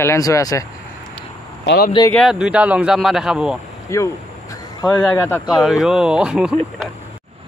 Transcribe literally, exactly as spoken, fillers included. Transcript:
Challenge হৈ আছে। অলপ দেৰিকৈ দুইটা লং জাম্প মাৰা দেখা পাব। হৈ যায়গা টাক্কৰ। ইয়।